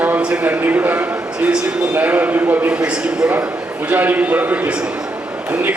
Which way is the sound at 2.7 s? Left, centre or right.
Centre.